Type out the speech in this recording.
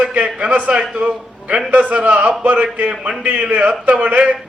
ಕನಸಾಯ್ತು, ಗಂಡಸರ ಅಬ್ಬರಕ್ಕೆ ಮಂಡಿಯಿಲೆ ಹತ್ತವಳೆ.